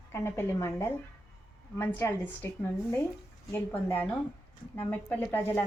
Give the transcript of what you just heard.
Kannepalli mandal, Mancherial district నుండి గెలుపొందాను. నా మెట్పల్లి ప్రజల.